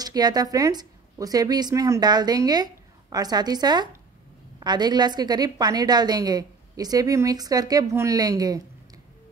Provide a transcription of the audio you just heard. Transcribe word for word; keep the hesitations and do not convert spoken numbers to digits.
किया था फ्रेंड्स, उसे भी इसमें हम डाल देंगे और साथ ही साथ आधे गिलास के करीब पानी डाल देंगे। इसे भी मिक्स करके भून लेंगे।